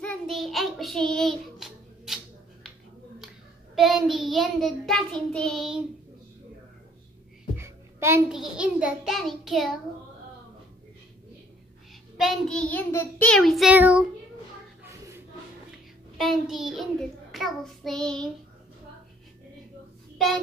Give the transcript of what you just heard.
In the ink machine. Bendy in the dancing thing. Bendy in the Danny Kill. Bendy in the Dairy Zoo. Bendy in the double sling. Bendy.